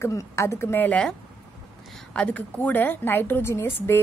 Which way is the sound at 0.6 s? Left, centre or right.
Left.